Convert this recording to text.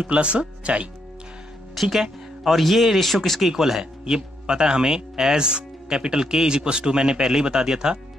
Plus चाई, ठीक है। और ये रेशियो किसके इक्वल है ये पता है हमें, as capital K is equal to, मैंने पहले ही बता दिया था।